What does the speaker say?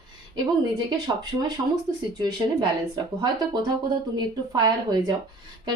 এবং নিজেকে সবসময় সমস্ত সিচুয়েশনে ব্যালেন্স রাখো। হয়তো কোথাও কোথাও তুমি একটু ফায়ার হয়ে যাও।